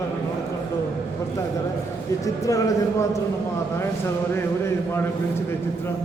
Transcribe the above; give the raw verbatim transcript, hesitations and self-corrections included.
ನೋಡಿಕೊಂಡು ಬರ್ತಾ ಇದ್ದಾರೆ. ಈ ಚಿತ್ರಗಳ ನಿರ್ಮಾತೃ ನಮ್ಮ ನಾರಾಯಣ್ ಸರ್ ಅವರೇ. ಇವರೇ ಮಾಡಿ ಬೆಳೆಸಿದ ಈ ಚಿತ್ರ.